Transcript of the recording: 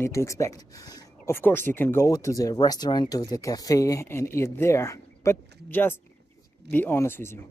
Need to expect. Of course, you can go to the restaurant, to the cafe and eat there, but just be honest with you.